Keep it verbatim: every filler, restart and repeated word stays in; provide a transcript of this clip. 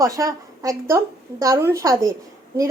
কষা একদম দারুণ স্বাদের।